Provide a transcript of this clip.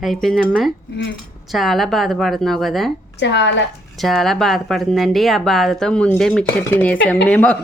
అయిపోయిందమ్మా. చాలా బాధపడుతున్నావు కదా? చాలా చాలా బాధపడుతుందండి. ఆ బాధతో ముందే మిక్చర్ తినేసాం మేము.